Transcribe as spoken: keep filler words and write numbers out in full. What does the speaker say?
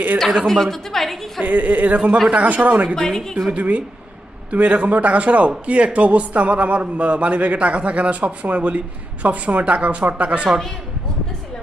এরকম ভাবে তো তুই বাইরে কি খাবি? এরকম ভাবে টাকা সরাও নাকি তুমি? তুমি তুমি তুমি এরকম ভাবে টাকা সরাও? কি একটা অবস্থা আমার আমার মানি ব্যাগে টাকা থাকে না, সব সময় বলি সব সময় টাকা শর্ট, টাকা শর্ট। আমি বলতেছিলাম।